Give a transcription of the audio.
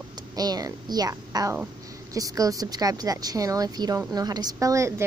And yeah, I'll just go subscribe to that channel if you don't know how to spell it.